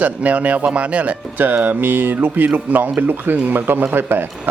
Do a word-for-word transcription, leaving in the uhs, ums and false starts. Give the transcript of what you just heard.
จะแนวแนวประมาณเนี้ยแหละ จะมีลูกพี่ลูกน้องเป็นลูกครึ่งมันก็ไม่ค่อยแปลก